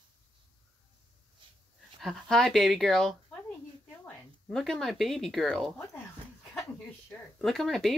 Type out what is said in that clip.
Hi, baby girl. What are you doing? Look at my baby girl. What the hell you got in your shirt? Look at my baby.